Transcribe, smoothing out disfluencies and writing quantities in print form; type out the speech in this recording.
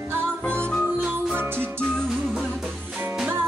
I wouldn't know what to do.